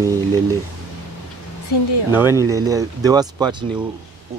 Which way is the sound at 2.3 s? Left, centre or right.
Centre.